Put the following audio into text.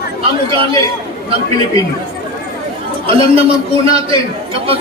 Ang ugali ng Pilipino. Alam naman po natin kapag